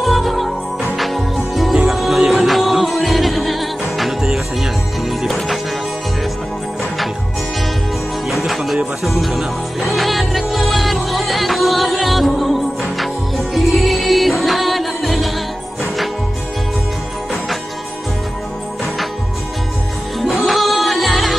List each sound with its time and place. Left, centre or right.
0.0 s music: centre
8.3 s music: centre
20.2 s music: centre